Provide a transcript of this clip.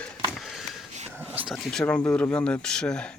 Ostatni przegląd był robiony przy